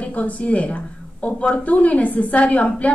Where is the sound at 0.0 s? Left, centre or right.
Left.